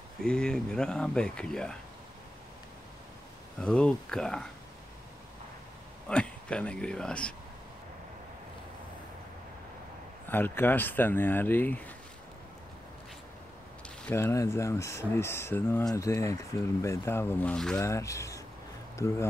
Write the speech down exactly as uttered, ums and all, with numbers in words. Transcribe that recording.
Pie grābekļa. Lūk kā. Oi, kā negribās. Ar kastani arī. Kā redzams, viss notiek tur, bet tālumā bērzs. Tur vēl.